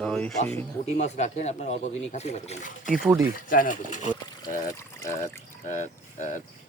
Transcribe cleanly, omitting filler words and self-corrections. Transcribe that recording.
পুঁটি মাছ রাখেন, আপনার অল্প দিনই খাতে পারবেন। কি পুডি? চায়না পুঁটি। এক এক এক এক।